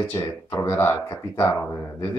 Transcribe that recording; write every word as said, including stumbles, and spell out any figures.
Invece troverà il capitano del, del